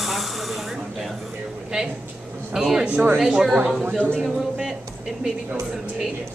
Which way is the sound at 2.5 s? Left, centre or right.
Centre.